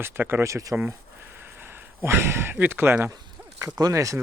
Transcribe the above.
Росте, коротше, в цьому. Ой, від клена. Клена.